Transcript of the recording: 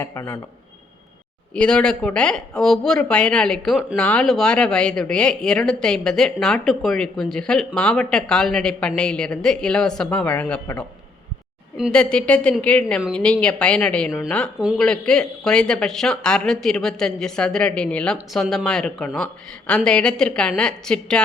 பண்ணணும். இதோட கூட ஒவ்வொரு பயனாளிக்கும் 4 வார வயதுடைய 250 நாட்டுக்கோழி குஞ்சுகள் மாவட்ட கால்நடை பண்ணையிலிருந்து இலவசமாக வழங்கப்படும். இந்த திட்டத்தின் கீழ் நீங்கள் பயனடையணும்னா உங்களுக்கு குறைந்தபட்சம் 625 சதுர அடி நிலம் சொந்தமாக இருக்கணும். அந்த இடத்திற்கான சிட்டா.